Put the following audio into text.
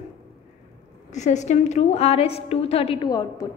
The system through RS-232 output.